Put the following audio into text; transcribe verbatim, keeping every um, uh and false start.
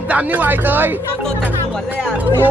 ตามนี่ไหวเตย สดๆจากสวนเลยอ่ะ